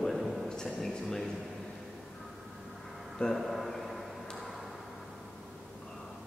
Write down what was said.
His technique's amazing. But